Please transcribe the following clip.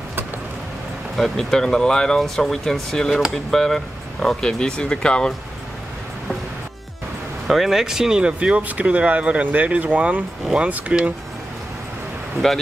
Let me turn the light on so we can see a little bit better. Okay, this is the cover. Okay, next you need a Phillips screwdriver, and there is one screw that